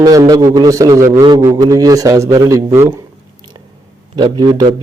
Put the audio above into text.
আমরা গুগলে চলে যাব। গুগলে গিয়ে সার্চ বারে লিখব।